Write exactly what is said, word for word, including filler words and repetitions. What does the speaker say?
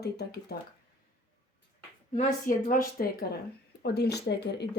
І так, і так. У нас є два штекери. Один штекер іде.